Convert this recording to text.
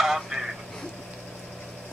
Dude.